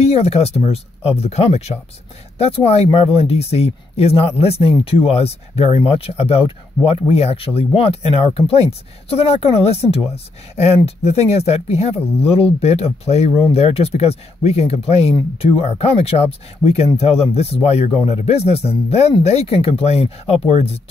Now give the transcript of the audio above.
We are the customers of the comic shops. That's why Marvel and DC is not listening to us very much about what we actually want and our complaints. So they're not going to listen to us. And the thing is that we have a little bit of playroom there just because we can complain to our comic shops. We can tell them this is why you're going out of business, and then they can complain upwards.